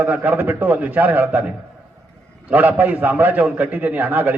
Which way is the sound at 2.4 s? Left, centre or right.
Right.